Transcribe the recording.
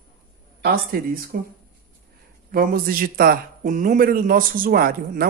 Asterisco. Vamos digitar o número do nosso usuário. Não.